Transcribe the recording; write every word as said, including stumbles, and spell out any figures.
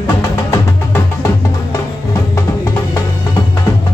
(no speech)